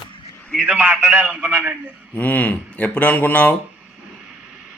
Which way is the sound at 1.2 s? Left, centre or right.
Right.